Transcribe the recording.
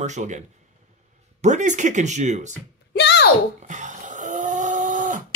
Commercial again. Brittany's kicking shoes. No!